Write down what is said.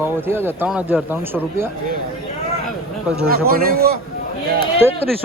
ભાવો થયા છે 3300 રૂપિયા. જોઈ શકો છો, 3300.